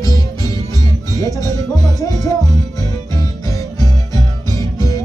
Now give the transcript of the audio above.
Y échale mi compa Chencho.